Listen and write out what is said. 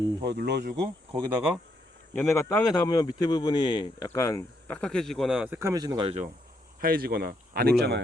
더 눌러주고 거기다가 얘네가 땅에 닿으면 밑에 부분이 약간 딱딱해지거나 새카매지는 거 알죠? 하얘지거나 안 익잖아요.